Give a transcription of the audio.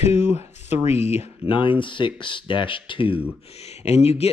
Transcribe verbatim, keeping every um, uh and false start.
two three nine six dash two, and you get